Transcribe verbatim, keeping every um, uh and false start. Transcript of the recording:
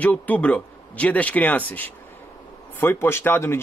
De outubro, Dia das Crianças. Foi postado no